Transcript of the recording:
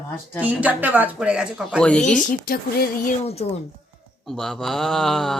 তিন চারটে বাজ পড়ে গেছে কপালে। কই দেখি? শিব ঠাকুরের ইয়ের মতন। বাবা।